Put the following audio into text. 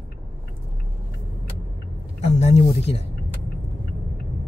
何もできない。